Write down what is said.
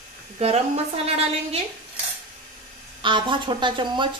गरम मसाला डालेंगे आधा छोटा चम्मच।